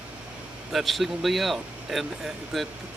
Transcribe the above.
That singled me out, and that.